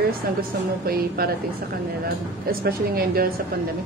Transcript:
Na gusto mo ko iparating sa kanila, especially ngayon dahil sa pandemic?